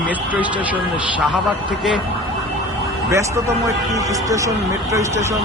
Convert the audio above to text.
Metro station Shahbag থেকে ব্যস্ততম একটি station, metro station.